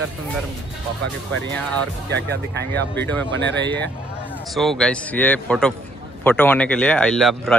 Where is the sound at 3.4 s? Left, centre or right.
Right.